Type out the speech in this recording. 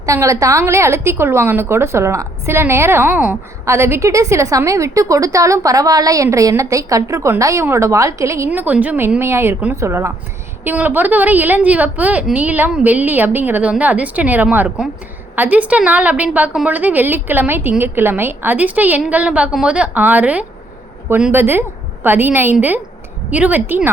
தங்களை தாங்களே அழுத்தி கொள்வாங்கன்னு கூட சொல்லலாம். சில நேரம் அதை விட்டுட்டு சில சமயம் விட்டு கொடுத்தாலும் பரவாயில்ல என்ற எண்ணத்தை கற்றுக்கொண்டால் இவங்களோட வாழ்க்கையில் இன்னும் கொஞ்சம் மென்மையாக இருக்குன்னு சொல்லலாம். இவங்களை பொறுத்தவரை இளஞ்சிவப்பு, நீலம், வெள்ளி அப்படிங்கிறது வந்து அதிர்ஷ்ட நிறமாக இருக்கும். அதிர்ஷ்ட நாள் அப்படின்னு பார்க்கும்பொழுது வெள்ளிக்கிழமை, திங்கட்கிழமை. அதிர்ஷ்ட எண்கள்னு பார்க்கும்போது 6, 9, 15, 24.